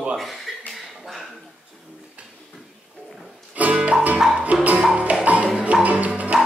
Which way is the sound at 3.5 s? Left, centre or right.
Right.